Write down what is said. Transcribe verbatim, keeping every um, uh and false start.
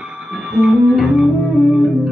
(no speech)